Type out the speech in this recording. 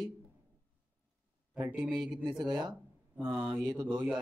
30 में ये कितने से गया, ये तो 2 ही।